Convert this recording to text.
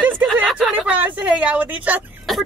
Just because we have 24 hours to hang out with each other.